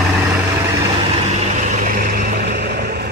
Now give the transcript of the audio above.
(no speech)